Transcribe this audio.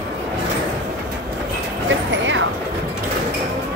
Good hair.